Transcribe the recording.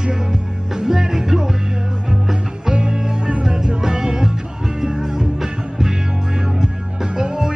Let it grow, girl. Oh, and let your love come down. Oh.